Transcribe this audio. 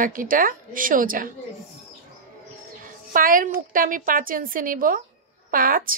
বাকিটা সোজা। পায়ের মুখটা আমি 5 ইঞ্চি নিব, 5।